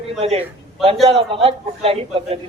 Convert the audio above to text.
मध्ये बंजारा समाज कुठल्याही पद्धतीने.